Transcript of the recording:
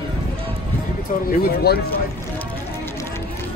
You could totally It was one side.